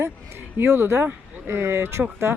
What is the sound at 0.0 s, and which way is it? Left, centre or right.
Speech, right.